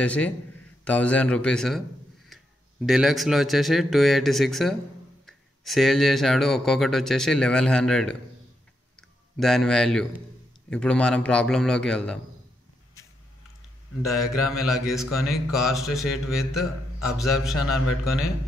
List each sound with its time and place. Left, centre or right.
0.0 s speech: centre
9.4 s speech: centre
14.0 s speech: centre